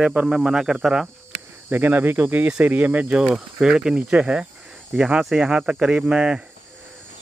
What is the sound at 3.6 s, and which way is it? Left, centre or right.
Speech, centre.